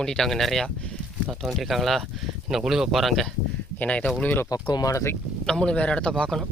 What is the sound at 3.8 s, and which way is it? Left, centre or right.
Speech, left.